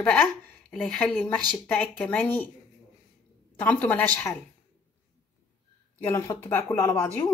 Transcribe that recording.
بقى اللي هيخلي المحشي بتاعك كمان طعمته ملهاش حل. يلا نحط بقى كله على بعضيه.